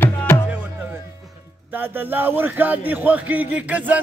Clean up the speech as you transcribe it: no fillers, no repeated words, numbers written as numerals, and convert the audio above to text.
دا د لاهور ښار دی خوښیږي که.